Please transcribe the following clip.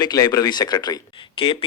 Library secretary K P.